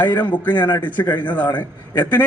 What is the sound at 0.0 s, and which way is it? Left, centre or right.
A man's voice, left.